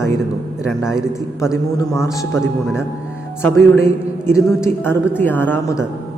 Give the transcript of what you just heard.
ആയിരുന്നു 2013 മാർച്ച് 13-ന് സഭയുടെ 266-ാമത്.